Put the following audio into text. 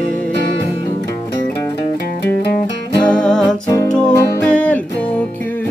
ང་ཚོ་འབྲོག་པའི་ལོ་རྒྱུས།